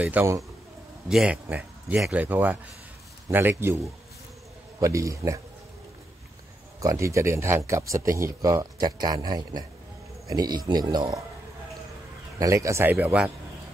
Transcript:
เลยต้อง แยกนะแยกเลยเพราะว่า นาเล็กอยู่ ก็ดีนะ ก่อนที่จะเดินทางกลับสัตหีบก็จัดการให้นะ อันนี้อีกหนึ่งหน่อ นาเล็กอาศัยแบบว่า